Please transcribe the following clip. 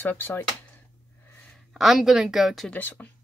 Website. I'm gonna go to this one.